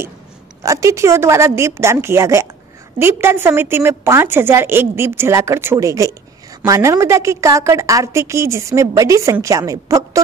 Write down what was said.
अतिथियों द्वारा दीपदान किया गया। दीपदान समिति में 5001 दीप जलाकर छोड़े गए। मां नर्मदा की काकड़ आरती की, जिसमें बड़ी संख्या में भक्तों।